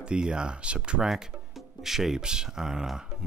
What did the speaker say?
The subtract shapes on a